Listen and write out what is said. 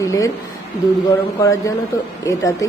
স্টিলের দুধ গরম করার জন্য, তো এটাতেই।